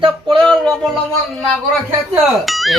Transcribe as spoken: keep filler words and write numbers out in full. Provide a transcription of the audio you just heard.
તો પડ્યો લોબો લોબો નાગરો ખેંચ.